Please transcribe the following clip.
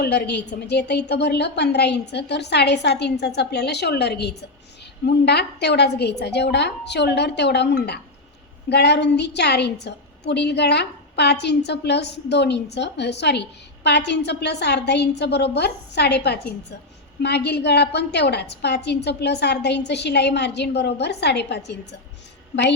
Shoulder घ्यायचं. म्हणजे आता इथं भरलं 15 इंच, तर 7.5 इंचाचं आपल्याला शोल्डर घ्यायचं. मुंडा तेवढाच घ्यायचा, जेवढा शोल्डर तेवढा मुंडा. गळा रुंदी 4 इंच, पुढील गळा 5 inch plus 2 inch, sorry, 5 inch plus अर्धा इंच बरोबर 5.5 इंच. मागील गळा पण तेवढाच, 5 इंच प्लस अर्धा इंच शिलाई मार्जिन बरोबर 5.5 इंच. बाही.